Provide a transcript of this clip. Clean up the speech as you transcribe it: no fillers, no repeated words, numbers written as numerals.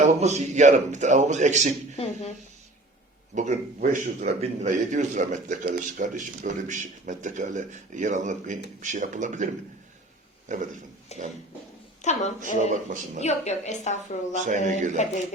Tarafımız yarım, bir tarafımız eksik. Bugün 500 lira, 1000 lira, 700 lira metrekaresi kardeşim, böyle bir şey metrekare yer alınıp bir şey yapılabilir mi? Evet efendim. Ben Tamam. Kusura bakmasınlar. Yok yok, estağfurullah. Sayın Ege'ler. Kadir.